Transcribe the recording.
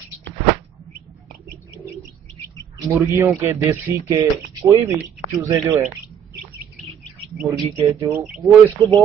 मुर्गियों के, देसी के, कोई भी चूजे जो है मुर्गी के, जो वो इसको बहुत।